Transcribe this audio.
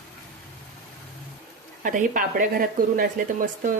आता ही पापड्या घरात करून असल्या तर मस्त.